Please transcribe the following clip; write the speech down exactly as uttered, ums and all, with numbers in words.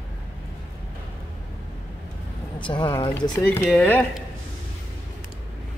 자, 이제 세게.